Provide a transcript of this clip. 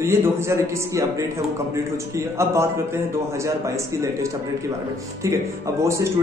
तो ये 2021 की अपडेट है वो कंप्लीट हो चुकी है। अब बात करते हैं 2022 की लेटेस्ट अपडेट के बारे में, ठीक है। अब बहुत से